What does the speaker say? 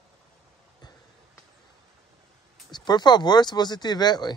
Por favor, se você tiver...